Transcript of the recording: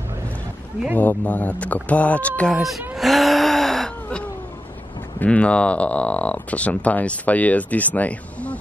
O matko, patrz, Kaś. No, proszę państwa, jest Disney.